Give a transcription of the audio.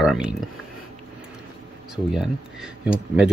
Charming. So, yan. Yung medyo